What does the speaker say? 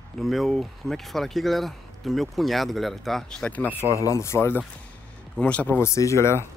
No meu, como é que fala aqui, galera? Do meu cunhado, galera, tá? Está aqui na Flórida, Orlando, Flórida. Vou mostrar pra vocês, galera.